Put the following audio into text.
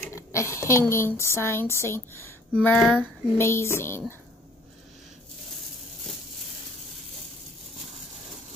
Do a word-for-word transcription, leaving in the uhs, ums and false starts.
A hanging sign saying Mermazing.